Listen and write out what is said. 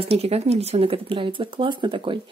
Как мне лисенок этот нравится, классно такой.